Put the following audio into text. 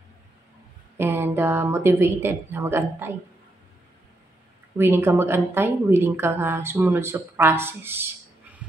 And motivated na mag-antay. Willing ka mag-antay, willing ka nga sumunod sa process.